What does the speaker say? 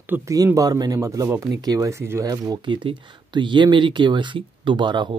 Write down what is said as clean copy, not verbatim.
तो 3 बार मैंने मतलब अपनी KYC जो है वो की थी। तो ये मेरी KYC दोबारा हो।